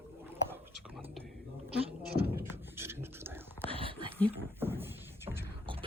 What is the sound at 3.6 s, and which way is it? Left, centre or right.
Whispering, right.